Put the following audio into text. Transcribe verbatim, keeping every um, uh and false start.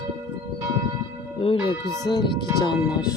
Öyle güzel ki canlar.